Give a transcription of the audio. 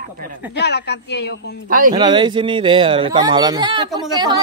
Ya la canté yo con mi. Mira, Daisy ni idea de lo que estamos hablando.